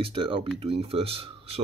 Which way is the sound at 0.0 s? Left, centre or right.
Right.